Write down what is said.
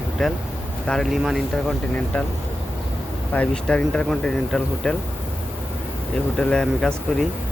Hotel Darul Iman Intercontinental, 5 star intercontinental hotel. এই হোটেলে আমি কাজ করি।